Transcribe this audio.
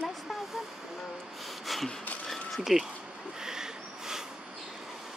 Sige.